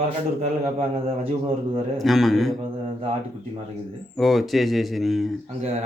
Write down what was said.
வரக்காட்டு இருக்காருல கேட்பாங்க, அந்த வஜீவ்னு இருக்குதாரு. ஆமாங்க. அந்த ஆட்டுக்குட்டி மாதிரி இருக்குது. ஓ, சரி சரி சரிங்க. அங்கே.